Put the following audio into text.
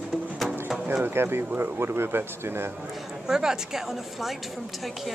Hello Gabby, what are we about to do now? We're about to get on a flight from Tokyo.